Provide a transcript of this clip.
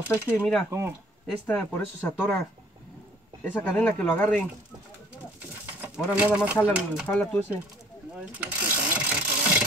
Está este, mira. ¿Cómo? Esta, por eso se atora. Esa cadena que lo agarren. Ahora nada más jala, jala tú ese. No, es que este también.